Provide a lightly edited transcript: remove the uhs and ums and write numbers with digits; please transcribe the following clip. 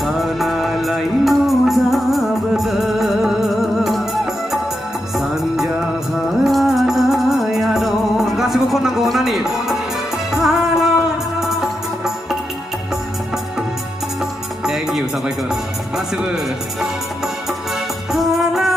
गासिबो खननांगौ अननानै। Thank you, साबायखर गासिबो।